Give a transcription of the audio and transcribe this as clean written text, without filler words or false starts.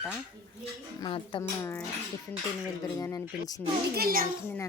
మా అత్తమ్మ టిఫిన్ తిని వెళ్తురు కానీ అని పిలిచింది. నేను వెళ్తుంది.